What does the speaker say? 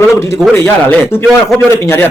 လို့ဒီတန်ခိုးတွေရတာလဲ။သူပြောဟောပြောတဲ့ပညာတွေက